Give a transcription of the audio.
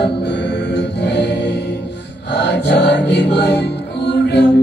Hajar ki buit u riam.